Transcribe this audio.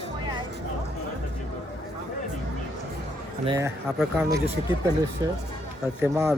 અને આ પ્રકારનું જે સિટી પેલેસ છે તેમાં.